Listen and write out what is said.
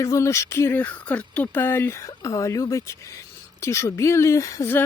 Червоношкірих картопель, а любить ті, що білі.